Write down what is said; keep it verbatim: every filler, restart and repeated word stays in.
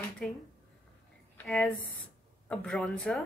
Something as a bronzer.